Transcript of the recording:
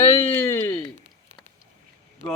এই।